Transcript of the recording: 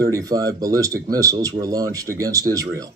35 ballistic missiles were launched against Israel.